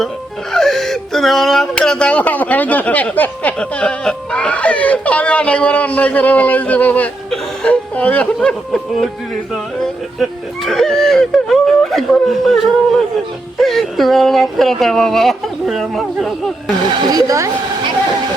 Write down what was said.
তুমি আমার মাফ করে দাও বাবা। আমি অনেকবার অন্যায় করে ফেলাইছি বাবা, আমি অনেকবার অন্যায় করে ফেলাইছি। তুমি আমার মাফ করে দাও বাবা, তুমি আমার মাফ করে দাও। হৃদয়।